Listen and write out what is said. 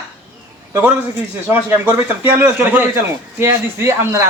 তো গরু বেচে কি হইছে? সমস্যা কি? আমি গরু বেচতাম, টিয়া লইয়া চল, গরু বেচালমু। টিয়া দিছি আপনার।